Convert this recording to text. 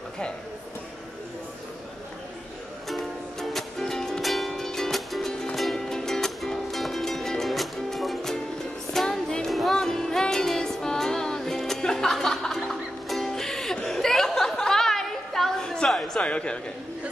Okay. Sunday morning rain is falling. Take 5,000. Sorry, okay.